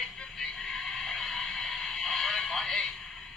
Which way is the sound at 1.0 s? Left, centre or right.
Centre.